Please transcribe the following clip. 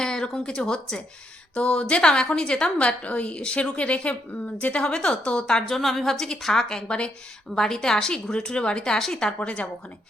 এরকম কিছু হচ্ছে। তো যেতাম, এখনই যেতাম, বাট ওই শেরুকে রেখে যেতে হবে তো, তো তার জন্য আমি ভাবছি কি থাক, একবারে বাড়িতে আসি, ঘুরে টুরে বাড়িতে আসি, তারপরে যাবো ওখানে।